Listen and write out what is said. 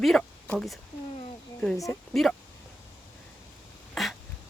밀어. 거기서. 하나, 둘, 셋. 밀어.